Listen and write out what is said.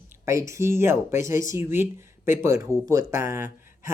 ไปเที่ยวไปใช้ชีวิต ไปเปิดหูเปิดตา